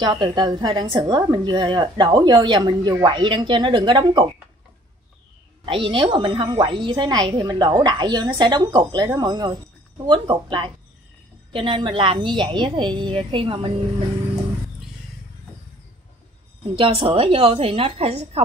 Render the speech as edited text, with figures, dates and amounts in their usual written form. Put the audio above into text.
Cho từ từ thôi, đang sữa mình vừa đổ vô và mình vừa quậy đang cho nó đừng có đóng cục. Tại vì nếu mà mình không quậy như thế này thì mình đổ đại vô nó sẽ đóng cục lại đó mọi người, nó quấn cục lại. Cho nên mình làm như vậy thì khi mà mình cho sữa vô thì nó không.